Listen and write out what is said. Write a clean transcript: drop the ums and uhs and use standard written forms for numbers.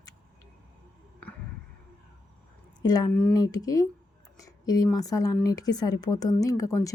ఇలా అన్నిటికీ ఇది మసాలా అన్నిటికీ సరిపోతుంది. ఇంకా కొంచెం.